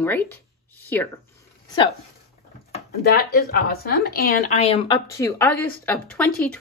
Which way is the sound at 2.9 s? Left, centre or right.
Left.